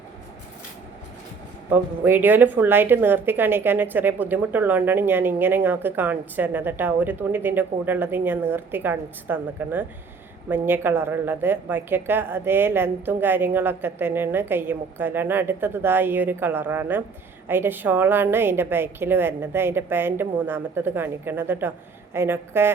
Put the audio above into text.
അപ്പോൾ വീഡിയോയിൽ ഫുള്ളായിട്ട് നിർത്തി കാണിക്കാൻ ചെറിയ ബുദ്ധിമുട്ടുള്ളതുകൊണ്ടാണ് ഞാൻ ഇങ്ങനെ നിങ്ങൾക്ക് കാണിച്ചു തരുന്നത് കേട്ടോ. ഒരു തുണി ഇതിന്റെ കൂടെ ഉള്ളത് ഞാൻ നിർത്തി കാണിച്ച് തന്നിക്കണ്, മഞ്ഞ കളറുള്ളത്. ബാക്കിയൊക്കെ അതേ ലെങ്ത്തും കാര്യങ്ങളൊക്കെ തന്നെയാണ്. കയ്യ് മുക്കാലാണ്. അടുത്തത് ഇതാ ഈ ഒരു കളറാണ്. അതിന്റെ ഷോളാണ് അതിന്റെ ബാക്കിൽ വരുന്നത്. അതിന്റെ പാൻറ് മൂന്നാമത്തത് കാണിക്കണത് കേട്ടോ. അതിനൊക്കെ.